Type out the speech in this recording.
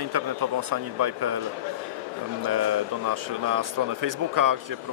Internetową sanidbaj.pl, na stronę Facebooka, gdzie